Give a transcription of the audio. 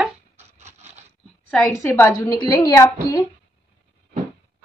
Side से बाजू निकलेंगी आपकी।